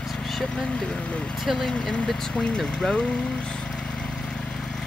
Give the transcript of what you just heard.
Mr. Shipman doing a little tilling in between the rows.